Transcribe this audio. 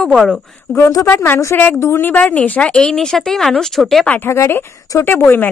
বড়। গ্রন্থপাঠ মানুষের এক দুর্নিবার নেশা। এই নেশাতেই মানুষ ছোটে পাঠাগারে, ছোটে বইমেলায়।